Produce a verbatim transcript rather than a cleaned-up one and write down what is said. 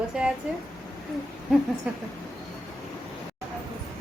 বসে আছে।